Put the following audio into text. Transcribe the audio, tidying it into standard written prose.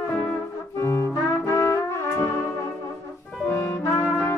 (no speech)